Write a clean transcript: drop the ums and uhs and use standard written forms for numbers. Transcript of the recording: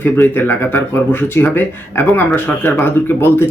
ফেব্রুয়ারিতে লাগাতার কর্মসূচি হবে এবং আমরা সরকার বাহাদুরকে বলতে